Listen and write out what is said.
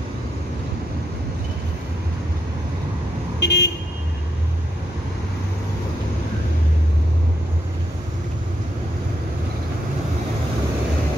(no speech)